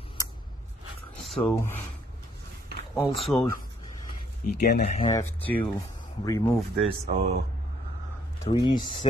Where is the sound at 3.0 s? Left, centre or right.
Centre.